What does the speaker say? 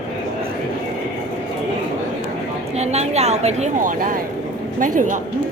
งั้นนั่งยาวไปที่หอได้ ไม่ถึงหรอก